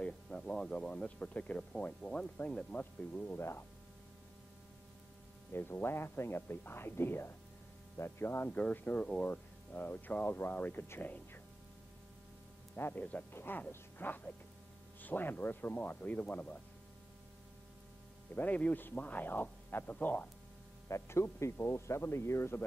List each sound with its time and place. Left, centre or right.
0.0 s speech: centre; by 3.6 s left
5.5 s speech: left
12.7 s speech: left
18.3 s speech: centre
20.9 s speech: left